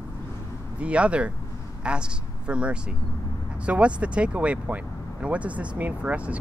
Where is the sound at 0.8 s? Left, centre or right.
Centre.